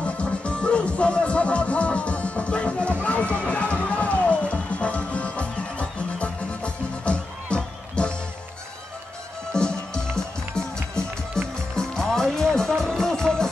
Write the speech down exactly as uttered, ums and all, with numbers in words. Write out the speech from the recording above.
Ruso de Zapata. Venga el aplauso, cuidado, cuidado. Ahí está Ruso de